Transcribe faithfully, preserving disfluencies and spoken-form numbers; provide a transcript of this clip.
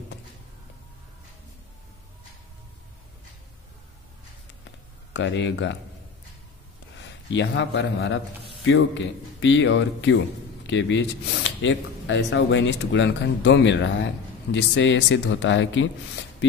करेगा। यहाँ पर हमारा P के P और Q के बीच एक ऐसा उभयनिष्ठ गुणनखंड दो मिल रहा है, जिससे ये सिद्ध होता है कि P।